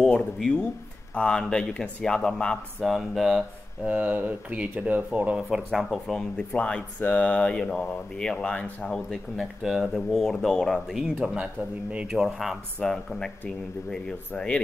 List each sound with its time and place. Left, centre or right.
0.0 s speech: centre
2.8 s speech: centre
3.8 s speech: right
5.5 s speech: centre
6.1 s speech: centre
9.6 s speech: centre
10.1 s speech: centre
10.9 s speech: centre
12.2 s speech: centre
12.8 s speech: centre